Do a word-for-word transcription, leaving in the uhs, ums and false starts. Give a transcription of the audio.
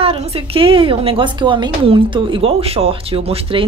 Não sei o que. É um negócio que eu amei muito. Igual o short, eu mostrei.